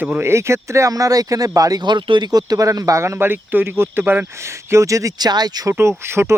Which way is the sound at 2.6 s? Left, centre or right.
Right.